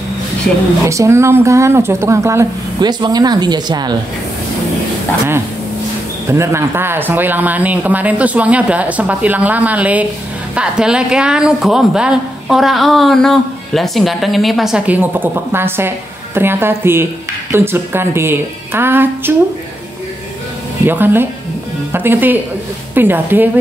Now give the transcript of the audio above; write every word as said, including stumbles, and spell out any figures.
Isih enom kan, aja tukang kelalen. Gue wis wengi nang ndi jajal? Nah, bener nang tas, engko ilang maning. Kemarin tuh uangnya udah sempat hilang lama, Lek. Tak deleke anu gombal, ora ono. Lah, sing ganteng ini pas lagi ngupek-upek tas, ternyata ditunjukkan di kacu. Ya kan, Lek? Ngerti-ngerti pindah dewe.